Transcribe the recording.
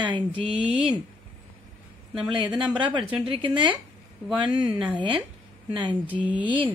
19. നമ്മൾ ഏത് നമ്പറാ പഠിച്ചുകൊണ്ടിരിക്കുന്നത്? 1 9 19.